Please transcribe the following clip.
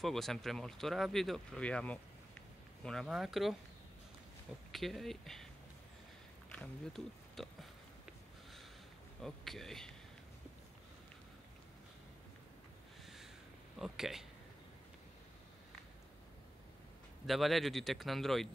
Fuoco sempre molto rapido, proviamo una macro, ok, cambio tutto, ok, ok. Da Valerio di TecnoAndroid.